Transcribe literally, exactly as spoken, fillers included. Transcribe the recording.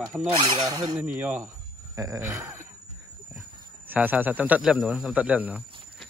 ข้างนอกมีกาขึ้นนี่อ๋อ เออเออ ซาซาซาจำตัดเล่มหนูจำตัดเล่มหนู